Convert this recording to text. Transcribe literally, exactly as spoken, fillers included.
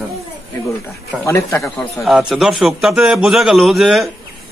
এই গরুটা অনেক টাকা খরচ হয়। আচ্ছা দর্শক, তাতে বোঝা গেল যে।